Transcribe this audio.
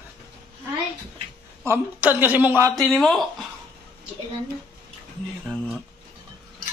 Ay. Amtan kasi mong ate ni mo. Di na. Hindi na nga.